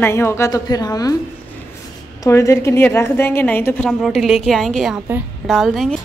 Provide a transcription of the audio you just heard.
नहीं होगा तो फिर हम थोड़ी देर के लिए रख देंगे, नहीं तो फिर हम रोटी लेके आएंगे, यहाँ पे डाल देंगे।